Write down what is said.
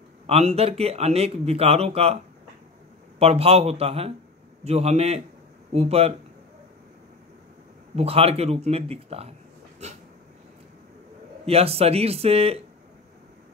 अंदर के अनेक विकारों का प्रभाव होता है जो हमें ऊपर बुखार के रूप में दिखता है। यह शरीर से।